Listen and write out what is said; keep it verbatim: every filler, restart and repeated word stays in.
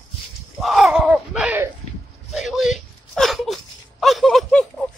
Oh man, baby.